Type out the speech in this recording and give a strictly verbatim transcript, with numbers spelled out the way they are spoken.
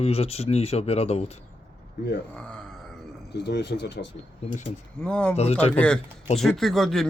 Mówił, że trzy dni i się odbiera dowód. Nie. To jest do miesiąca czasu. Do miesiąca. Zazwyczaj No, bo tak jest. po- po Trzy tygodnie.